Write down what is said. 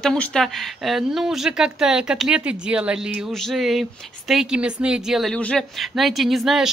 Потому что, ну, уже как-то котлеты делали, уже стейки мясные делали, уже, знаете, не знаешь.